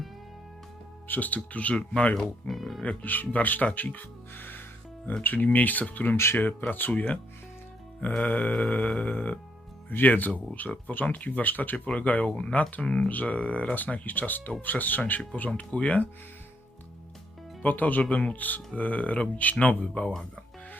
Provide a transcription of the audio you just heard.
Wszyscy, którzy mają jakiś warsztacik, czyli miejsce, w którym się pracuje, wiedzą, że porządki w warsztacie polegają na tym, że raz na jakiś czas tą przestrzeń się porządkuje, po to, żeby móc robić nowy bałagan.